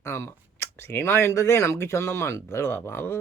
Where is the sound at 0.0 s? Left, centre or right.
Left.